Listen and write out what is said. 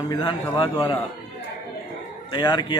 संविधान सभा द्वारा तैयार किया।